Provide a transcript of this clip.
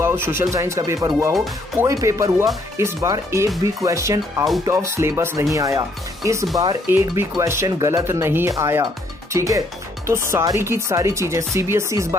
हो, social science का paper हुआ हो, कोई पेपर हुआ, इस बार एक भी question out of syllabus नहीं आया, इस बार एक भी क्वेश्चन गलत नहीं आया, ठीक है। तो सारी की सारी चीजें सीबीएसई इस बार।